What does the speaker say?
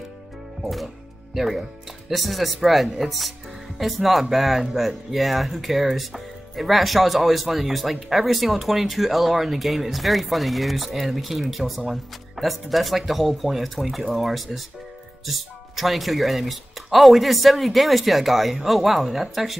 Hold up. There we go. This is the spread. It's not bad, but yeah, who cares? Ratshot is always fun to use. Like, every single 22 LR in the game is very fun to use, and we can't even kill someone. That's like the whole point of 22 LRs, is just trying to kill your enemies. Oh, we did 70 damage to that guy. Oh wow, that's actually